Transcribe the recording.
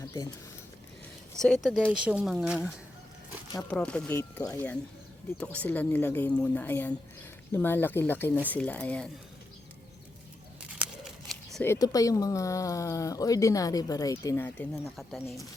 Natin. So ito guys yung mga na-propagate ko. Ayan. Dito ko sila nilagay muna. Ayan. Lumalaki-laki na sila. Ayan. So ito pa yung mga ordinary variety natin na nakatanim.